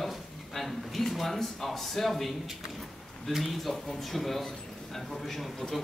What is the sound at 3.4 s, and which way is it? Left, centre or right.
Speech, centre.